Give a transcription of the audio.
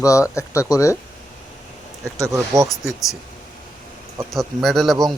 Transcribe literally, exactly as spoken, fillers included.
আমরা একটা করে একটা করে বক্স দিচ্ছি, অর্থাৎ মেডেল এবং।